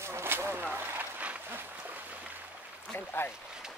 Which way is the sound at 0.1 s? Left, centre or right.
Right.